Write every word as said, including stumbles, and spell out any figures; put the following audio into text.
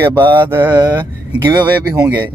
के बाद give away भी होंगे।